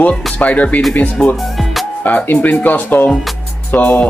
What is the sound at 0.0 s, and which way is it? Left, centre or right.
Speech, left.